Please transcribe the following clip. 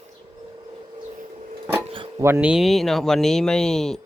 วันนี้นะวันนี้ไม่